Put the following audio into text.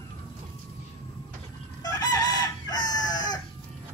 (no speech)